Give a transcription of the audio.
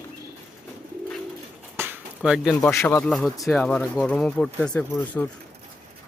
কয়েকদিন বর্ষা বাদলা হচ্ছে, আবার গরমও পড়তেছে প্রচুর।